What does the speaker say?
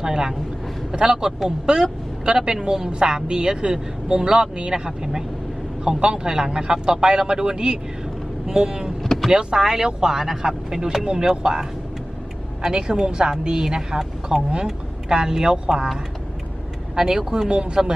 ถอยหลัง แต่ถ้าเรากดปุ่มปุ๊บก็จะเป็นมุม 3D ก็คือมุมรอบนี้นะครับ เห็นไหม ของกล้องถอยหลังนะครับ ต่อไปเรามาดูที่ มุมเลี้ยวซ้ายเลี้ยวขวานะครับเป็นดูที่มุมเลี้ยวขวา อันนี้คือมุม 3D นะครับของการเลี้ยวขวา อันนี้ก็คือมุมเสมือน